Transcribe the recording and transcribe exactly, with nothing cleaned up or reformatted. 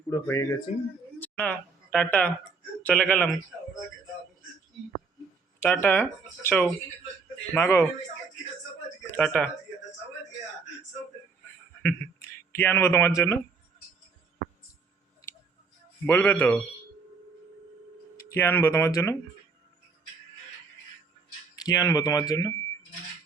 পুরো হয়ে গেছি। না, টাটা, চলে গেলাম, টাটা। চৌ মাগো, টাটা। কি আনবো তোমার জন্য বলবে তো? কি আনবো তোমার জন্য? কি আনবো তোমার জন্য?